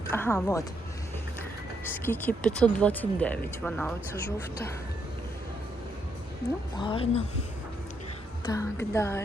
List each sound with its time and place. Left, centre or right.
0.1 s speech: centre
1.8 s speech: centre
6.7 s speech: centre
8.5 s speech: centre